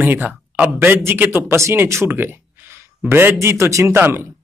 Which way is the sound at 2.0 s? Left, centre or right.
Right.